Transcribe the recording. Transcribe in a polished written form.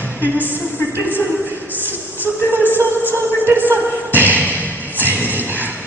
Sir, sir, sir.